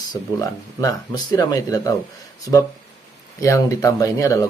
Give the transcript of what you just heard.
Sebulan. Nah, mesti ramai tidak tahu sebab yang ditambah ini adalah.